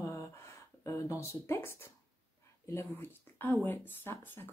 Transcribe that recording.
dans ce texte. Et là, vous vous dites, ah ouais, ça.